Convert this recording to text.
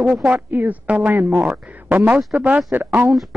Well, what is a landmark? Well, most of us that owns